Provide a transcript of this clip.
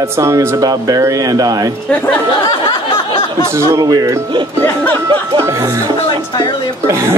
That song is about Barry and I, which is a little weird. Oh, entirely appropriate.